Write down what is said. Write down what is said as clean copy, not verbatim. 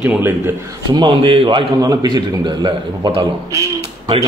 நிற்கணும்ல இதுக்கு. சும்மா வந்து வாய்க்கு வந்தாலும் பேசிட்டு இருக்க முடியாதுல்ல எப்போ பார்த்தாலும்.